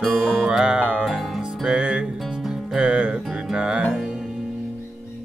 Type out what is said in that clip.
Go out in space every night.